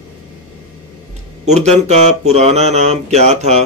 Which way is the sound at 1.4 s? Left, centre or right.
Right.